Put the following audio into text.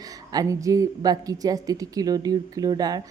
आणि जे बाकीचे असते ती किलो 1.5 किलो डाळ.